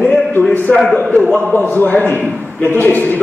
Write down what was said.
Ini tulisan Dr. Wahbah Zuhaili. Dia tulis.